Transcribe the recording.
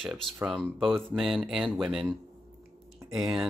From both men and women. And